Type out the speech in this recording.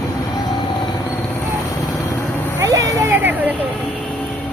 এই, এই, এই, দেখো দেখো।